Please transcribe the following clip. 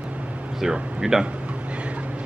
0. You're done.